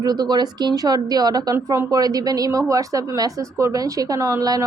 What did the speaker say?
দ্রুত করে স্ক্রিনশট দিয়ে অর্ডার কনফার্ম করে দিবেন। ইমো হোয়াটসঅ্যাপে মেসেজ করবেন, সেখানে অনলাইন।